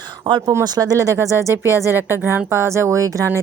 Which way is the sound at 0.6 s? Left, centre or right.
Right.